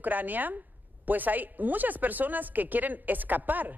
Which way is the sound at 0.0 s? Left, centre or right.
Right.